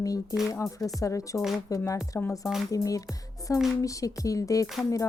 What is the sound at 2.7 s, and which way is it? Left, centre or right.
Speech, left.